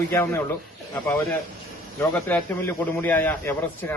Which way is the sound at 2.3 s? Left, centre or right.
Centre.